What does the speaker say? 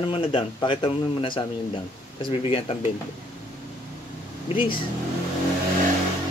Ano muna down? Pakita mo muna sa amin yung down. Tapos bibigyan tang 20. Bilis!